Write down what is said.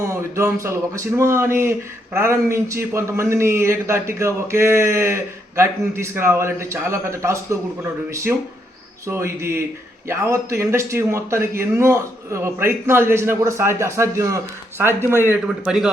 విధ్వంసాలు. ఒక సినిమాని ప్రారంభించి కొంతమందిని ఏకధాటిగా ఒకే ఘాటిని తీసుకురావాలంటే చాలా పెద్ద టాస్క్తో కూడుకున్న విషయం. సో ఇది యావత్తు ఇండస్ట్రీ మొత్తానికి ఎన్నో ప్రయత్నాలు చేసినా కూడా సాధ్యమైనటువంటి పని కాదు.